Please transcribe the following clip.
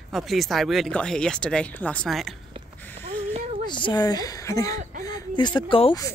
Oh please, I really got here yesterday, last night. So I think this is the golf.